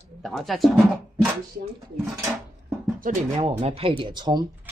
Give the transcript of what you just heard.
等会再炒。香。这里面我们配点葱。